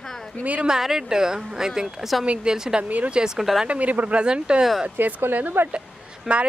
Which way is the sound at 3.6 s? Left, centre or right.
Right.